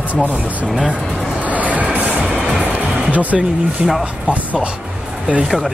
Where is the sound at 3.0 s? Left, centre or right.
Right.